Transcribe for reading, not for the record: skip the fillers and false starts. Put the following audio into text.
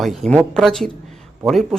হয় হিমপ্রাচীর। পরের।